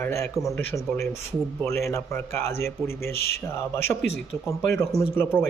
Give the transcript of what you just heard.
Accommodation বলেন, food বলেন, আপনার কাজের পরিবেশ বা সব কিছুই তো কোম্পানি ডকুমেন্টসগুলো প্রোভাইড।